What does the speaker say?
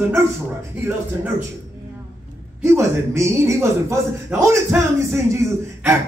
A nurturer. He loves to nurture. He wasn't mean. He wasn't fussing. The only time you seen Jesus act